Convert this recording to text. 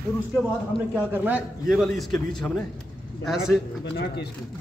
और उसके बाद हमने क्या करना है, ये वाली इसके बीच हमने ऐसे बना के इसको।